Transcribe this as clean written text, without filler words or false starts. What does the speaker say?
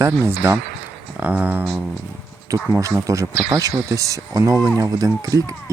Майстерність, да. Тут можна теж прокачуватись, оновлення в один клік.